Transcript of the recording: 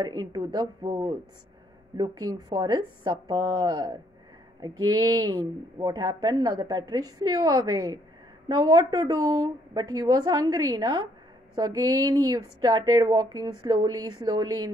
Into the woods looking for his supper. Again, what happened? Now the partridge flew away. Now what to do? But he was hungry, na? So again he started walking slowly, slowly in